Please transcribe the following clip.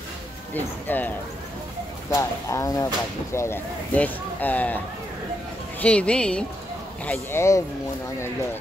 This, sorry, I don't know if I can say that. This TV has everyone on alert.